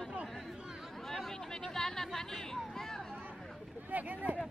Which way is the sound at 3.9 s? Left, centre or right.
Right.